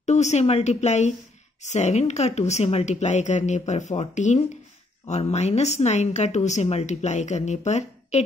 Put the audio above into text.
2 से मल्टीप्लाई, 7 का 2 से मल्टीप्लाई करने पर 14 और -9 का 2 से मल्टीप्लाई करने पर।